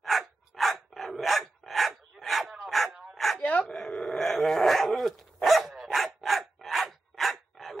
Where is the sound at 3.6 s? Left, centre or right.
Centre.